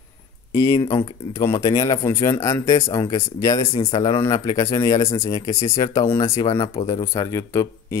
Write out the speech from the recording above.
Y aunque, como tenía la función antes, aunque ya desinstalaron la aplicación y ya les enseñé que sí es cierto, aún así van a poder usar YouTube. Y